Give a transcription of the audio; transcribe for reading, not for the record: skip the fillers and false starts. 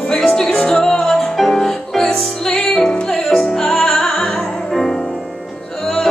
Faced each dawn with sleepless eyes.